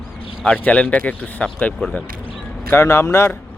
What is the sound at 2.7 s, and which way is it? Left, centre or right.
Speech, left.